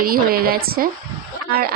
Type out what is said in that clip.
হয়ে গেছে। আর।